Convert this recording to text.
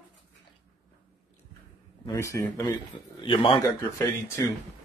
Let me see. Your mom got graffiti too.